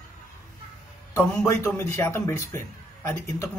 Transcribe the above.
99% బెడిసిపోయింది. అది ఇంతకు.